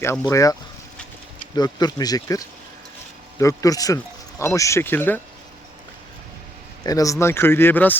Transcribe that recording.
Yani buraya döktürtmeyecektir. Döktürtsün. Ama şu şekilde en azından köylüye biraz.